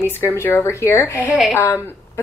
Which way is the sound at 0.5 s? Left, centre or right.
Left.